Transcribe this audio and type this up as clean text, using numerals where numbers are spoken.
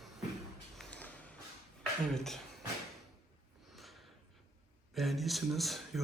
Evet. Beğendiyseniz.